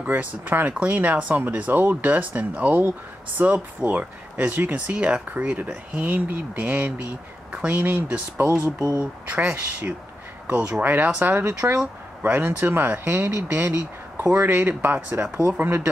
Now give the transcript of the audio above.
Progress of trying to clean out some of this old dust and old subfloor. As you can see, I've created a handy dandy cleaning disposable trash chute. Goes right outside of the trailer, right into my handy dandy corrugated box that I pulled from the